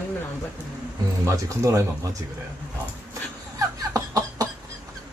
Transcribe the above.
아니면 안 받잖아요. 응, 맞지. 큰돈 아니면 안 받지, 그래. 아.